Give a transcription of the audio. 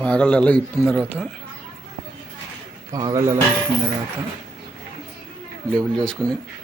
పాగళ్ళు ఎలా ఇప్పిన తర్వాత లెవెల్ చేసుకుని.